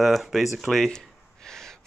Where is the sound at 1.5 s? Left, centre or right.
Centre.